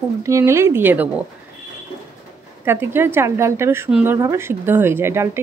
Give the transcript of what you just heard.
ফুটিয়ে নিলেই দিয়ে দেবো। তাতে কি হয়, চাল ডালটা বেশ সুন্দরভাবে সিদ্ধ হয়ে যায়। ডালটা।